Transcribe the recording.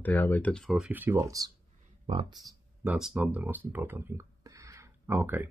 They are rated for 50 volts, but that's not the most important thing. Okay.